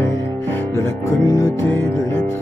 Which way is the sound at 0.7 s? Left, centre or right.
Centre.